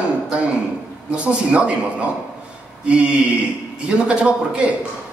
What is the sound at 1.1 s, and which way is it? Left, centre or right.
A man's voice, centre.